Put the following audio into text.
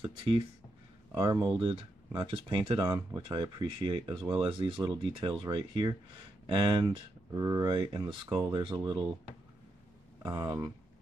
The teeth are molded, not just painted on, which I appreciate, as well as these little details right here. And right in the skull, there's a little